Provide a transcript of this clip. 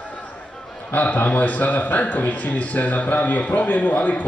A tamo je sada Franković, čini se, napravio promjenu, ali